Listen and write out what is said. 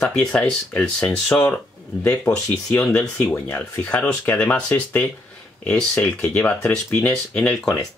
Esta pieza es el sensor de posición del cigüeñal. Fijaros que además este es el que lleva tres pines en el conector.